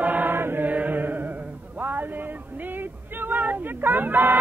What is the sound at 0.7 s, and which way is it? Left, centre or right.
Music, right.